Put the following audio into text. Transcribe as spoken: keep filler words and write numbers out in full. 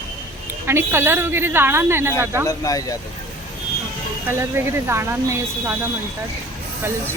आणि कलर वगैरे जाणार नाही ना दादा? कलर नाही जात. कलर वगैरे जाणार नाही असं दादा म्हणतात. कलर.